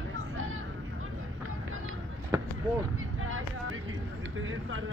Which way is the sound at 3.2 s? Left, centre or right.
Right.